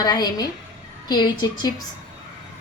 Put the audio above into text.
आहे मी केळीचे चिप्स.